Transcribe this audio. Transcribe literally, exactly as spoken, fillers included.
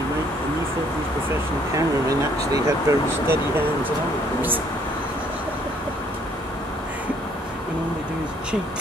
Mate, and you thought these professional cameramen actually had very steady hands and arms. And all they do is cheat.